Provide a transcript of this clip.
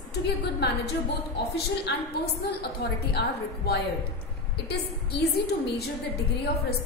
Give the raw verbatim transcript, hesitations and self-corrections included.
To be a good manager, both official and personal authority are required. It is easy to measure the degree of